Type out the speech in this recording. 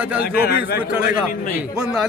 जल जो भी इसमें चढ़ेगा वो।